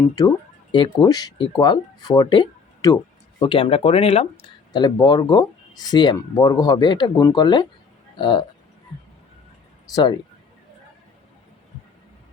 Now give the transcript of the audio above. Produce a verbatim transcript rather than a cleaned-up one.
Into একুশ equal forty two. ওকে, আমরা করে নিলাম। তাহলে বর্গ সিএম, বর্গ হবে এটা গুণ করলে, সরি।